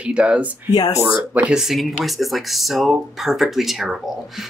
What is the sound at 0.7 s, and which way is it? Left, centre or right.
Speech, left.